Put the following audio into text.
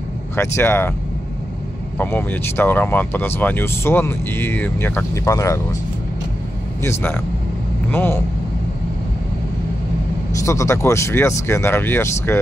Хотя, по-моему, я читал роман по названию «Сон», и мне как-то не понравилось. Не знаю. Ну, что-то такое шведское, норвежское.